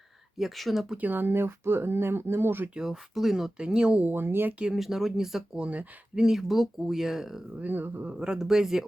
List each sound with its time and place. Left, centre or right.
0.3 s speech: centre
1.0 s speech: right
2.7 s speech: centre
3.6 s speech: centre
4.0 s speech: right
4.7 s speech: centre
5.6 s speech: right
6.1 s speech: centre
7.6 s speech: right
8.0 s speech: centre